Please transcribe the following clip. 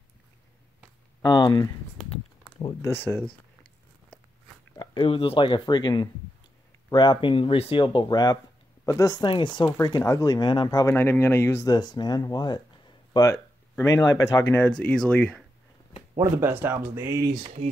What this is. It was like a freaking wrapping, resealable wrap. But this thing is so freaking ugly, man. I'm probably not even gonna use this, man. What? But Remain in Light by Talking Heads, easily one of the best albums of the 80s.